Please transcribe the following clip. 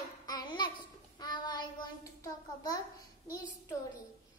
I'm next. Now I want to talk about new story.